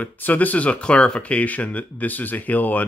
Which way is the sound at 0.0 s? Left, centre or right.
Left.